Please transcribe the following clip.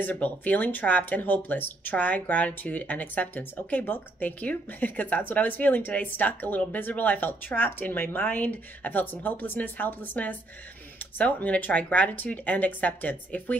Miserable, feeling trapped and hopeless. Try gratitude and acceptance. Okay, book, thank you, because that's what I was feeling today. Stuck, a little miserable. I felt trapped in my mind. I felt some hopelessness, helplessness. So I'm going to try gratitude and acceptance. If we